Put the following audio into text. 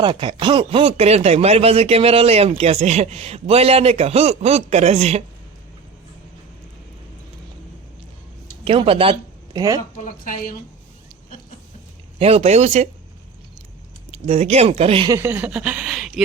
ખાય હું હું કરે એમ થાય, મારી બાજુ કેમેરો લઈ એમ કે છે, બોલ્યા ને કે હું હું કરે છે. કેમ પણ દાંત હે? પલક પલક થાય એનું. એવું એવું છે તો કેમ કરે?